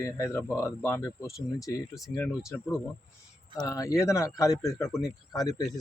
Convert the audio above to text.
Hyderabad, Bombay posting నుంచి ఇటు సింగరేణి వచ్చినప్పుడు ఏదైనా ఖాళీ ప్లేస్, ఇక్కడ కొన్ని ఖాళీ ప్లేసెస్.